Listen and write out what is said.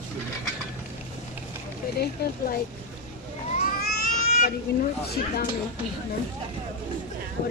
So they have like, but you cannot sit down and eat, no?